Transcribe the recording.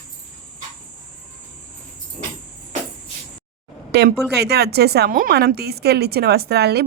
టెంపుల్కి అయితే వచ్చేసాము. మనం తీసుకెళ్ళి ఇచ్చిన వస్త్రాల్ని.